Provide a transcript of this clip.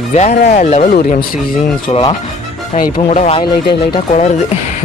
வேறு லெவல் ஒரு எம்சின்னு சொல்லலாம். இப்போ கூட வாய் லைட்டாக லைட்டாக குளருது.